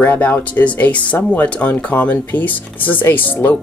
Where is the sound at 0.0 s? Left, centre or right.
Centre.